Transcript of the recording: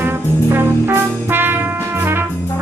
(no speech)